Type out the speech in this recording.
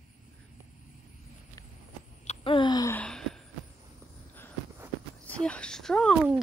See how strong.